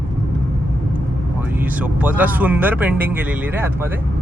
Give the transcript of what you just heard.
आई शपथ, का सुंदर पेंटिंग केलेली रे आतमध्ये.